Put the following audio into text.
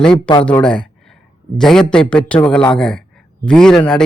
இளைப்பாறுதலோட ஜெயத்தை பெற்றவர்களாக வீர நடை.